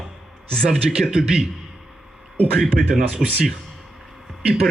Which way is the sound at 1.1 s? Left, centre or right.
Centre.